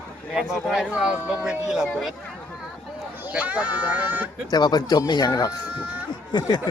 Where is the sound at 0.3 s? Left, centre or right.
Centre.